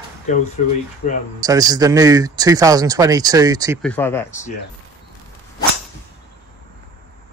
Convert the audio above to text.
Go through each brand. So this is the new 2022 TP5X. Yeah.